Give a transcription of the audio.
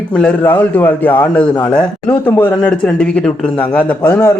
Miller, ராகுல் டிவால்டி ஆடினதுனால 79 run அடிச்சு 2 wicket விட்டுருந்தாங்க. அந்த 16